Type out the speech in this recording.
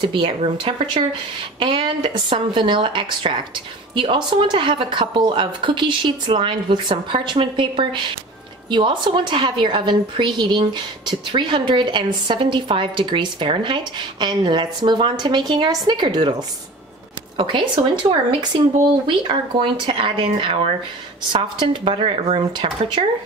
To be at room temperature, and some vanilla extract. You also want to have a couple of cookie sheets lined with some parchment paper. You also want to have your oven preheating to 375 degrees Fahrenheit, and let's move on to making our snickerdoodles. Okay, so into our mixing bowl, we are going to add in our softened butter at room temperature.